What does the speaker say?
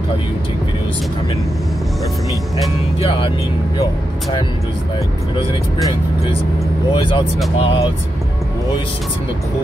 How you take videos, so come and work for me. And yeah, I mean, yo, the time it was like, it was an experience because we're always out and about, we're always shooting the cool.